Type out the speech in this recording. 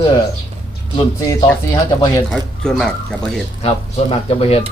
รุ่น 4 ต่อ 4 เขาจะบ่เฮ็ด เขาส่วนมากจะบ่เฮ็ด ครับ ส่วนมากจะบ่เฮ็ด